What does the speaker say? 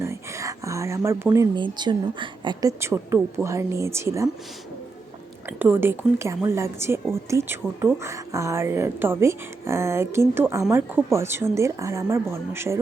নয়। আর আমার বোনের মেয়ের জন্য একটা ছোট্ট উপহার নিয়েছিলাম। তো দেখুন কেমন লাগছে, অতি ছোট আর তবে কিন্তু আমার খুব পছন্দের আর আমার বরমশাইয়েরও।